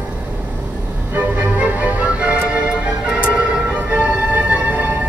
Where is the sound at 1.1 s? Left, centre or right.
Right.